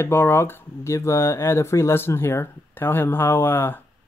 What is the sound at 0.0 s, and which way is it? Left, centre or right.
Speech, left.